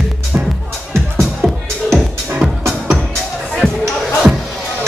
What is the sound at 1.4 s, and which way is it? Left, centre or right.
Music, centre.